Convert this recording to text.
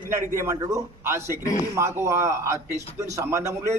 అడిగితే ఏమంటాడు, ఆ సెక్రటరీ మాకు ఆ టెస్ట్తో సంబంధం లేదు.